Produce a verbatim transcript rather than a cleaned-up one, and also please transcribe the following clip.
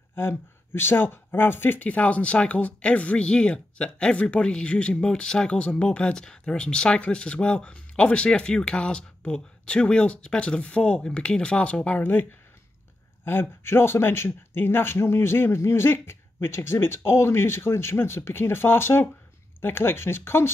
um, who sell around fifty thousand cycles every year. So everybody is using motorcycles and mopeds. There are some cyclists as well. Obviously a few cars, but two wheels is better than four in Burkina Faso apparently. Um, should also mention the National Museum of Music, which exhibits all the musical instruments of Burkina Faso. Their collection is constantly